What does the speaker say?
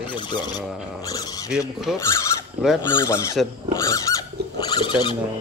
Hiện tượng là viêm khớp, loét mu bàn chân, cái chân.